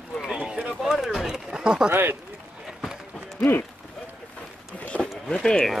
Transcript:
You should have bought it already. Right. Interesting. Okay.